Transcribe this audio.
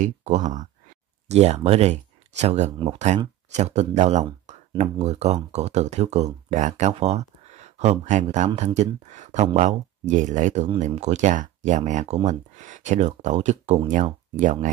Của họ. Và mới đây, sau gần một tháng sau tin đau lòng, 5 người con của Từ Thiếu Cường đã cáo phó. Hôm 28 tháng 9, thông báo về lễ tưởng niệm của cha và mẹ của mình sẽ được tổ chức cùng nhau vào ngày.